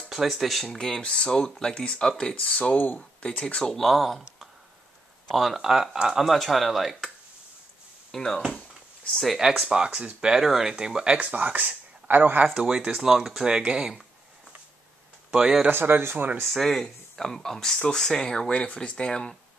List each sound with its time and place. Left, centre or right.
0.1 s speech: centre
0.7 s speech: centre
2.3 s speech: left
3.2 s speech: centre
3.7 s speech: centre
5.3 s speech: centre
8.1 s speech: centre
8.5 s a sound: left
9.7 s speech: centre
11.1 s speech: right
12.5 s speech: centre
15.3 s speech: centre
15.7 s speech: right
16.4 s speech: centre